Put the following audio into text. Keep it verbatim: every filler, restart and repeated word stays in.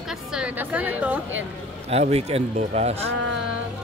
Bukas, sir, kasi weekend. Ah, weekend bukas. Ah,